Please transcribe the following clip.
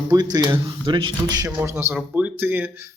Зробити, до речі, тут ще можна зробити.